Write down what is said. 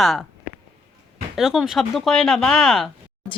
এরকম শব্দ করে না মা।